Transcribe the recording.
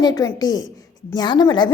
అనేటువంటి జ్ఞానము.